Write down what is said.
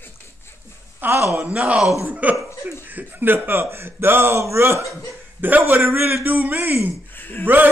Oh, no, bro. No, no, bro. That what it really do mean. Bro.